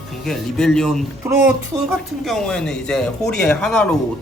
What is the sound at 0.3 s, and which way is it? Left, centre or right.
Speech, centre.